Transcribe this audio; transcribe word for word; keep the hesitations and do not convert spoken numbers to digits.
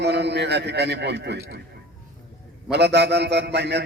म्हणून मी या ठिकाणी बोलतोय. मला दादांचा महिन्यात.